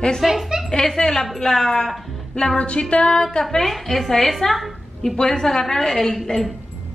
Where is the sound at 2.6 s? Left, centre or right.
Left.